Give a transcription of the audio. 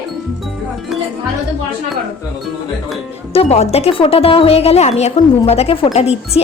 ভালো মতো পড়াশোনা করো। তো বদ্দাকে ফোঁটা দেওয়া হয়ে গেলে আমি এখন বুম্বাদাকে ফোঁটা দিচ্ছি।